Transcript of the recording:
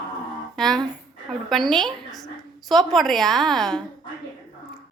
ஆ, அப்படி பண்ணி சோப் போடுறியா?